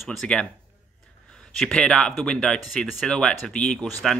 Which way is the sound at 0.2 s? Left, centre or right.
Centre.